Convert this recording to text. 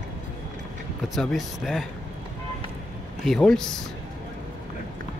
Good service there. He holds.